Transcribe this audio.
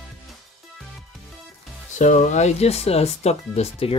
So I just stuck the sticker.